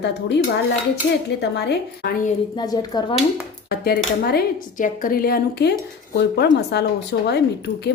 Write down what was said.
થોડી વાર લાગે છે, એટલે તમારે પાણી એ રીતના જ એડ કરવાનું. અત્યારે તમારે ચેક કરી લેવાનું કે કોઈ પણ મસાલો ઓછો હોય, મીઠું કે.